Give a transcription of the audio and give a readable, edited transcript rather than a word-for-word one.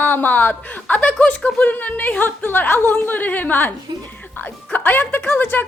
Damat. Ada koş, kapının önüne yattılar. Al onları hemen. Ayakta kalacak.